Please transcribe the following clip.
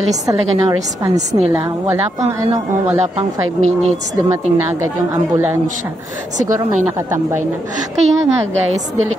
Bilis talaga ng response nila. Wala pang 5 minutes, dumating na agad yung ambulansya. Siguro may nakatambay na. Kaya nga guys,